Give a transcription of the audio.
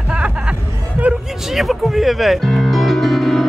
Era o que tinha pra comer, velho.